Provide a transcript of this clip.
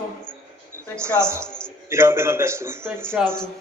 Peccato. Tirava bene a destra. Peccato.